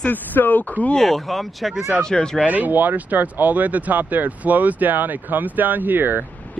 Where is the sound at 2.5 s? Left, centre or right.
Right.